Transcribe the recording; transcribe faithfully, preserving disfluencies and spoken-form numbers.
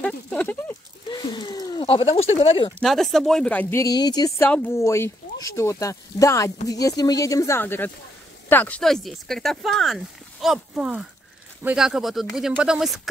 А потому что, говорю, надо с собой брать. Берите с собой что-то. Да, если мы едем за город. Так, что здесь? Картофан. Опа! Мы как его тут будем потом искать?